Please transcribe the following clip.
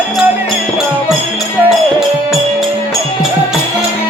நாடி நான் வந்திடுவேன்.